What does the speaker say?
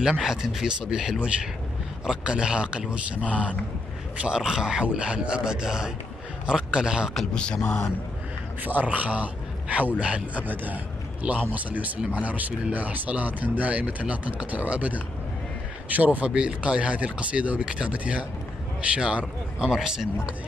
لمحة في صبيح الوجه رق لها قلب الزمان فأرخى حولها الأبدا، رق لها قلب الزمان فأرخى حولها الأبدا. اللهم صل وسلم على رسول الله صلاة دائمة لا تنقطع أبدا. شرف بإلقاء هذه القصيدة وبكتابتها الشاعر عمر حسين المقدي.